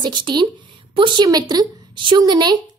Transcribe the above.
16, Pushyamitra Shunga ने।